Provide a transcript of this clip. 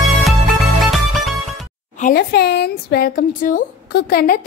Hello friends, welcome to Cook Under.